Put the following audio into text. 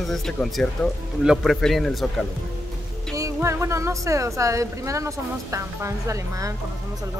De este concierto, lo preferí en el Zócalo. Igual, bueno, no sé, o sea, de primera no somos tan fans de Alemán, conocemos algunos.